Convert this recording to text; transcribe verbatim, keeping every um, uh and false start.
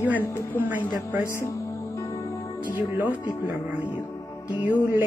You an open-minded person? Do you love people around you? Do you